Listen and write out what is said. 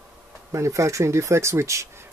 Manufacturing defects, which